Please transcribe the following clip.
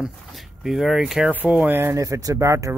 Be very careful, and if it's about to